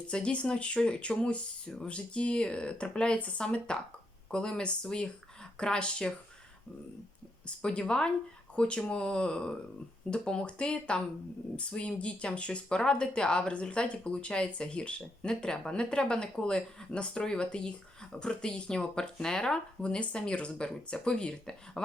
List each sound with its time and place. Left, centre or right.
0.1 s speech: left
7.4 s speech: left